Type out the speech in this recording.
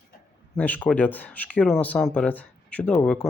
Не шкодять шкіру насамперед, чудово виконують.